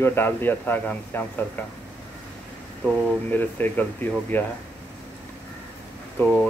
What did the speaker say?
डाल दिया था घनश्याम सर का, तो मेरे से गलती हो गया है। तो।